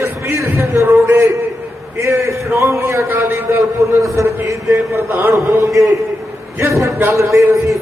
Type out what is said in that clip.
جسویر سنگھ روڑے، ایہہ شرومنی اکالی دل پنر سرجیت دے پردھان ہون گے۔ جس گل تے اسیں۔